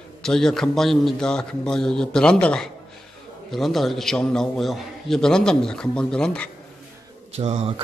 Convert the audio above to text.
자, 이게 큰 방입니다. 큰 방, 여기 베란다가 이렇게 쫙 나오고요. 이게 베란다입니다. 큰 방 베란다. 자,